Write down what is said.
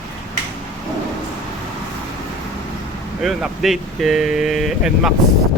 Ayun, update kay NMAX.